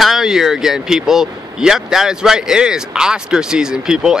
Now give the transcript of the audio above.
Time of year again, people. Yep, that is right. It is Oscar season, people.